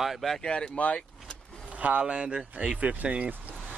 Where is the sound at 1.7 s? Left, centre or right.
Right.